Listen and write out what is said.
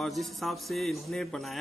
और जिस हिसाब से इन्होंने बनाया।